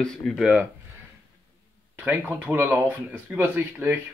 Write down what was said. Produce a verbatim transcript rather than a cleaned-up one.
Über Train Controller laufen, ist übersichtlich.